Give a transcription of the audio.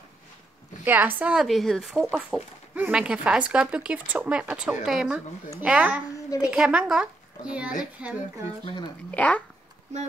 Ja, så havde vi heddet fru og fru. Man kan faktisk godt blive gift to mænd og to damer. Ja, det kan man godt. Ja, det kan man godt. Med hinanden. Ja.